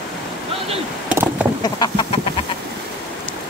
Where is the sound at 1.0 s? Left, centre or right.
Centre.